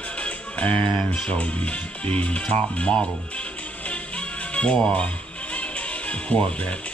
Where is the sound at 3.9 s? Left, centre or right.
Left.